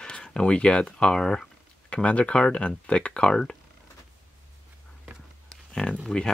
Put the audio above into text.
And we get our commander card and thick card. And we have